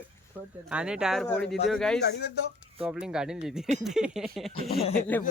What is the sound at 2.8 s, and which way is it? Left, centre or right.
A man's voice, centre.